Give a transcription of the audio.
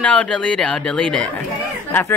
No, delete it. I'll delete it. After.